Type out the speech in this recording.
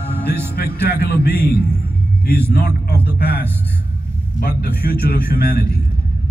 This spectacular being is not of the past, but the future of humanity.